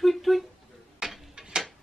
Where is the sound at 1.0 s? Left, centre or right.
Right.